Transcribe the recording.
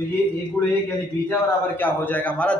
ये 1 गुणे 1 यानी बीटा बराबर क्या हो जाएगा हमारा?